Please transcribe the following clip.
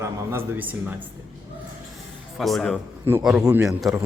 А в нас до 18. Фасад. Понял. Ну, аргумент, аргумент.